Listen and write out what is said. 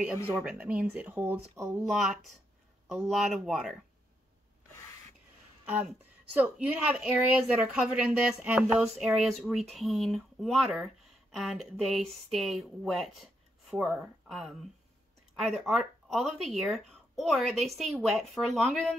Absorbent. That means it holds a lot of water. So you can have areas that are covered in this, and those areas retain water and they stay wet for either all of the year, or they stay wet for longer than